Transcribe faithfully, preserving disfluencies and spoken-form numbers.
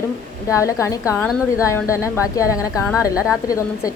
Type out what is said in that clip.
രാവിലെ കണി കാണുന്നത് ഇതായതുകൊണ്ട് തന്നെ ബാക്കി ആരും അങ്ങനെ കാണാറില്ല. രാത്രി ഇതൊന്നും സെറ്റ്.